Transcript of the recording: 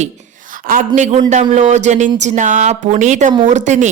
అగ్నిగుండంలో జనించిన పునీతమూర్తిని.